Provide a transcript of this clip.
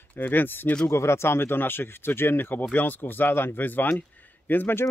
Więc niedługo wracamy do naszych codziennych obowiązków, zadań, wyzwań. Więc będziemy